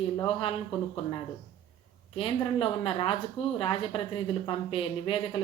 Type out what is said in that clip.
లోహాలను కొనుక్కున్నాడు. కేంద్రంలో ఉన్న రాజుకు రాజప్రతినిధులు పంపే నివేదికల.